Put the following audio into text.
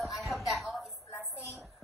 I hope that all is blessing.